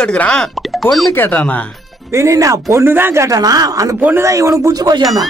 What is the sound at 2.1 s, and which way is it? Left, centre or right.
Speech, right.